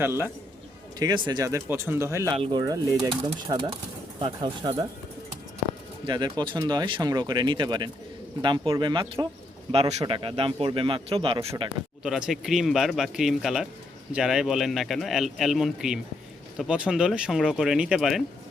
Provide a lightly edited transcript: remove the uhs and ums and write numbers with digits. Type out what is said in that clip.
আল্লাহ, ঠিক আছে। যাদের পছন্দ হয় লাল গররা, লেজ একদম সাদা, পাখাও সাদা, যাদের পছন্দ হয় সংগ্রহ করে নিতে পারেন। দাম পড়বে মাত্র 1200 টাকা, দাম পড়বে মাত্র 1200 টাকা। কবুতর আছে ক্রিম বার বা ক্রিম কালার, যারাই বলেন না কেন, অ্যালমন্ড ক্রিম। তো পছন্দ হলে সংগ্রহ করে নিতে পারেন।